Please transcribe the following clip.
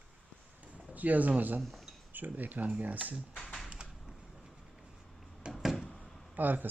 Cihazımızın şöyle ekran gelsin. Arkası.